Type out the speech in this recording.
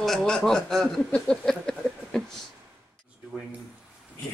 Doing.